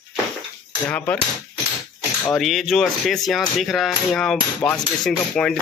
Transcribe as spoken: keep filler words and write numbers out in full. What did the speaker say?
यहाँ पर। और ये जो स्पेस यहाँ दिख रहा है, यहाँ वॉश बेसिन का पॉइंट।